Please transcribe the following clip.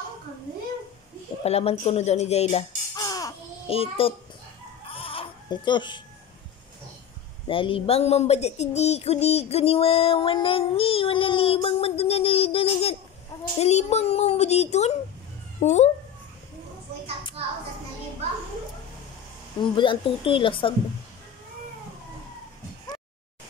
Palaman ko no daw ni Jayla. Itot. Itosh. Nalibang man ba dyan? Diko ni mama nangi. Wala libang man ito na dito na dyan. Nalibang man ba dito? Oh? Uy, kakao, tas nalibang. Ang tutoy, lasag.